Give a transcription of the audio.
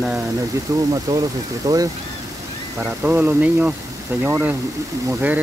En el YouTube a todos los suscriptores, para todos los niños, señores, mujeres.